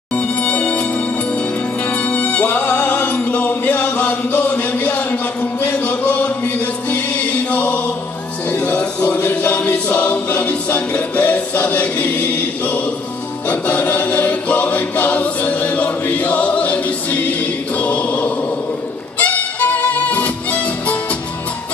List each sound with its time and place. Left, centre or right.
0.1 s music: left
2.0 s music: left
8.5 s choir: left
19.1 s music: left